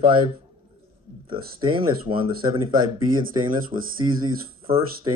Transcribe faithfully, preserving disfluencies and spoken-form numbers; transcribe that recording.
The stainless one, the seventy-five B in stainless, was C Z's first stainless.